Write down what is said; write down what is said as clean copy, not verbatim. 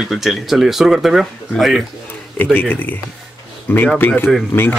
बिल्कुल, चलिए। चलिए शुरू करते हैं भैया, आइए। एक एक देखिए, मिंक पिंक।